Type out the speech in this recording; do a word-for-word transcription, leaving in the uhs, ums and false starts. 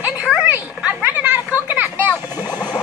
And hurry! I'm running out of coconut milk.